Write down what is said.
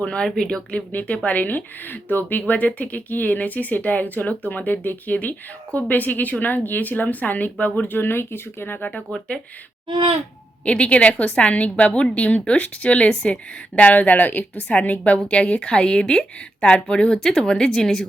কোনো আর video clip নিতে পারিনি। তো বিগ বাজার থেকে কি এনেছি সেটা এক ঝলক তোমাদের দেখিয়ে দিই। খুব বেশি কিছু না, গিয়েছিলাম সান্নিক বাবুর জন্যই কিছু কেনাকাটা করতে। এদিকে দেখো সান্নিক বাবুর ডিম টোস্ট চলে এসে। দাঁড়াও দাঁড়াও, একটু সান্নিক বাবুকে আগে খাইয়ে দিই, তারপরে হচ্ছে তোমাদের জিনিস।